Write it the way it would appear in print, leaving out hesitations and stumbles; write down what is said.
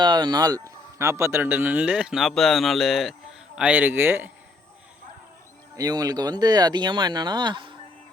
நாள் 42 நெல் 40வது நாள் ஆயிருக்கு. இவங்களுக்கு வந்து அதிகமாக என்னென்னா.